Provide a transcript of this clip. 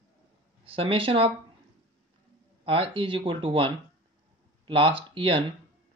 Summation of I is equal to 1 last n.